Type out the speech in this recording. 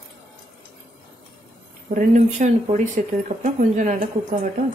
ஒரு 2 நிமிஷம் அந்த பொடி சேர்த்ததுக்கப்புறம் கொஞ்சம் நல்லா குக் ஆகட்டும்.